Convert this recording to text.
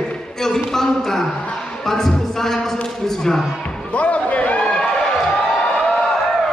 Eu vim para lutar, para discursar, já passou por isso já. Bora ver!